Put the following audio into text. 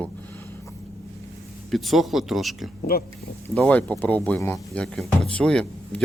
Підсохло трошки. Да. Давай попробуємо, як він працює.